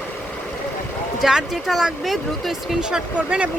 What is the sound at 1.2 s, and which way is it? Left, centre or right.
Speech, centre.